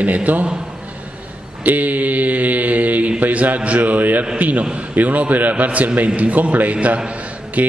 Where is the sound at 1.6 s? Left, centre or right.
Right.